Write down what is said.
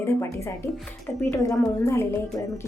धपाटीसाठी. तर पीठ वगैरे मळून झालेलं आहे. एक वेळा मी.